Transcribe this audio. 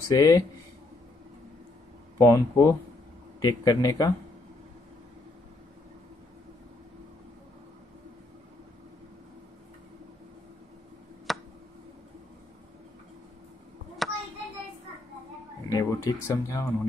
से पॉन को टेक करने का। मैंने वो ठीक समझा, उन्होंने।